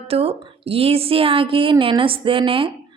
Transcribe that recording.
ಮತ್ತು ಈಸಿಯಾಗಿ ನೆನೆಸ್ದೇ.